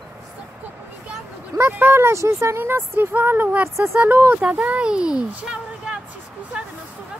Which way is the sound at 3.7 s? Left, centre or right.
Right.